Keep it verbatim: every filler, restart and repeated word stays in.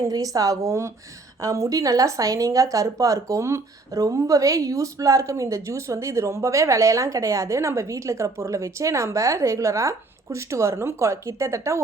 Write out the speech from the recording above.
Increase ஆகும். முடி நல்லா சைனிங்காக கருப்பாக இருக்கும். ரொம்பவே யூஸ்ஃபுல்லாக இருக்கும் இந்த ஜூஸ் வந்து. இது ரொம்பவே விலையெல்லாம் கிடையாது. நம்ம வீட்டில் இருக்கிற பொருளை வச்சே நம்ம ரெகுலராக குடிச்சிட்டு வரணும். கிட்டத்தட்ட.